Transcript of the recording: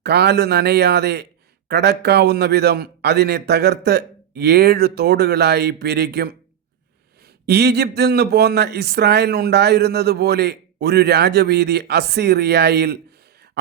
കാലു നനയാതെ കടക്കാവുന്ന വിധം അതിനെ തകർത്ത് 7 തോടുകളായി പിരിക്കും. ഈജിപ്തിൽ നിന്ന് പോന്ന ഇസ്രായേലിനുണ്ടായിരുന്നതുപോലെ ഒരു രാജവീതി അസീറിയയിൽ.